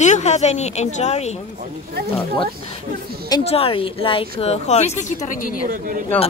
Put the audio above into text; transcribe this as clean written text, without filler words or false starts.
Do you have any injury? What? Injury, like hurt? Есть какие-то ранения? No.